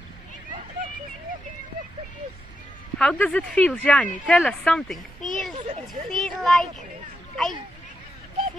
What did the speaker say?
How does it feel, Gianni? Tell us something. It feels like I.